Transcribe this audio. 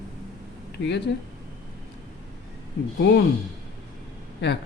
ঠিক আছে, গুণ 100।